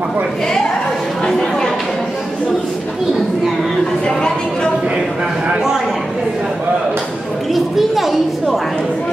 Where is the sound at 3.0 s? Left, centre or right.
Centre.